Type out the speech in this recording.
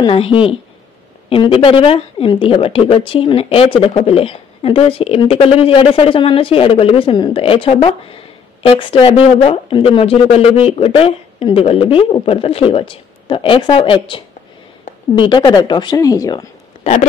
ନାହିଁ। ଏମିତି ପାରିବା, ଏମିତି ହେବ, ଠିକ୍ ଅଛି। ମାନେ ଏଚ୍ ଦେଖ ପିଲେ, ଏମିତି ଅଛି। ଏମିତି କଲେ ବି ଇଆଡ଼େ ସିଆଡ଼େ ସମାନ ଅଛି, ଇଆଡ଼େ କଲେ ବି ସମାନ। ତ ଏଚ୍ ହେବ, ଏକ୍ସଟା ବି ହେବ। ଏମିତି ମଝିରୁ କଲେ ବି ଗୋଟେ, ଏମିତି କଲେ ବି ଉପର ତଳ ଠିକ୍ ଅଛି। ତ ଏକ୍ସ ଆଉ H, beta correct option ହେଇଯିବ। ତାପରେ।